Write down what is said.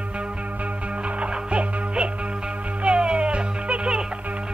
Here, Vicky.